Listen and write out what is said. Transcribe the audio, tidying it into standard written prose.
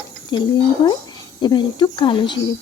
তেল দেওয়ার পরে এবার একটু কালো জিরে।